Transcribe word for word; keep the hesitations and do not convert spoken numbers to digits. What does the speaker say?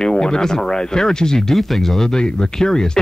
New one on the horizon. Ferrets usually do things, though. They're, they're curious.